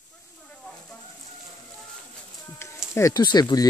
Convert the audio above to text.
Tu sei pugliese.